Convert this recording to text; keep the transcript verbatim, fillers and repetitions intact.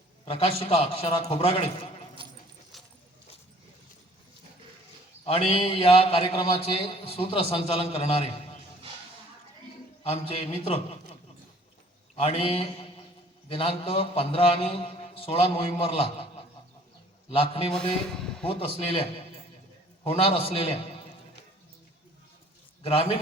प्रकाशिका अक्षरा खोब्रागडे आणि या कार्यक्रमाचे सूत्रसंचालन करणारे आमचे मित्र आणि दिनांक पंधरा आणि सोळा नोव्हेंबरला लाखनीमध्ये होत असलेल्या होणार असलेल्या ग्रामीण.